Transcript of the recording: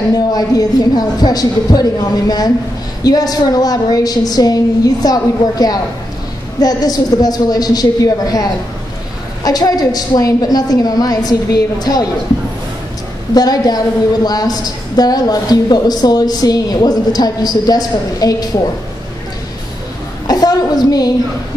No idea the amount of pressure you're putting on me, man. You asked for an elaboration, saying you thought we'd work out, that this was the best relationship you ever had. I tried to explain, but nothing in my mind seemed to be able to tell you. That I doubted we would last, that I loved you, but was slowly seeing it wasn't the type you so desperately ached for. I thought it was me.